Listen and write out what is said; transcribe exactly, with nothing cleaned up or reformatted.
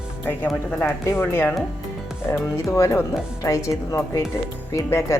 കഴിക്കാൻ പറ്റും. നല്ല അടിപൊളിയാണ്. ഇതുപോലെ ഒന്ന് ട്രൈ ചെയ്ത് നോക്കിയിട്ട് ഫീഡ്ബാക്ക്.